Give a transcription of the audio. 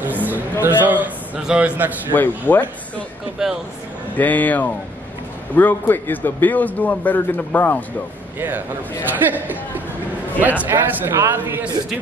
There's always next year. Wait, what? Go Bills. Damn. Real quick, is the Bills doing better than the Browns though? Yeah, 100%. Let's ask obvious stupid.